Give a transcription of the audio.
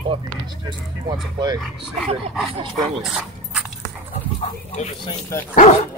Puppy, he wants to play. He's friendly. They have the same type of body.